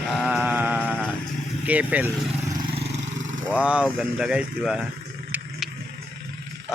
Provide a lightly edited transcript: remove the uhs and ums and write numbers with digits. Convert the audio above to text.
Kepel. Wow, ganda guys, di ba?